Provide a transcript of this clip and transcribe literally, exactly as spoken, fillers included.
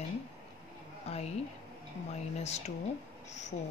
I minus two four.